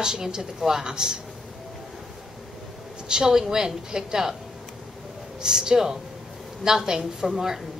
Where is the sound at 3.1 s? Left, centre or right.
Centre.